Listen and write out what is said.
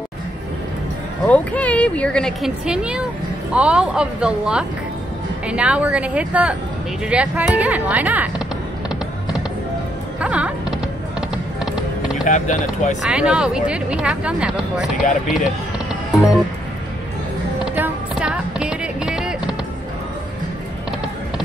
Okay, we are gonna continue all of the luck, and now we're gonna hit the major jackpot again. Why not? Come on. And you have done it twice in a row I know, we before. did. We have done that before. So you gotta beat it. Don't stop, get it, get it.